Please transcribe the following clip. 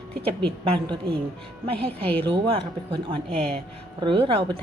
ที่จะปิดบังตนเอง ไม่ให้ใครรู้ว่าเราเป็นคนอ่อนแอ หรือเราเป็น